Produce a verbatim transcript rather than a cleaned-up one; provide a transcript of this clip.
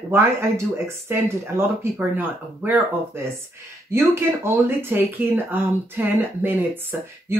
Why I do extend it, a lot of people are not aware of this. You can only take in um, ten minutes. You